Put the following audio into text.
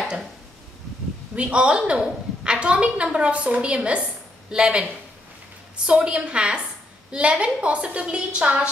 Atom. We all know atomic number of sodium is 11. Sodium has 11 positively charged